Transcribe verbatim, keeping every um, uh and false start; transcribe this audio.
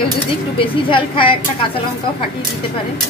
কেউ যদি একটু বেশি ঝাল খায় একটা কাঁচা লঙ্কাও ফাটিয়ে দিতে পারে।